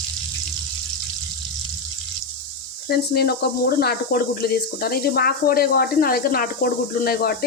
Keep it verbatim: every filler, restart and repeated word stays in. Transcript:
Friends, నేను ఒక మూడు నాటుకోడి గుడ్లు తీసుకుంటాను. ఇది మా కోడే కాబట్టి, నా దగ్గర నాటుకోడి గుడ్లు ఉన్నాయి కాబట్టి.